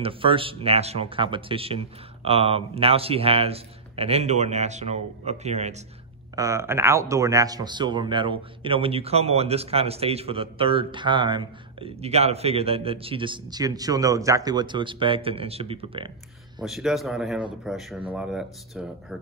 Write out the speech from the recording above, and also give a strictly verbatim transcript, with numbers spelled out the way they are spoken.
The first national competition. Um, now she has an indoor national appearance, uh, an outdoor national silver medal. You know, when you come on this kind of stage for the third time, you gotta figure that, that she just, she, she'll know exactly what to expect and, and she'll be prepared. Well, she does know how to handle the pressure, and a lot of that's to her.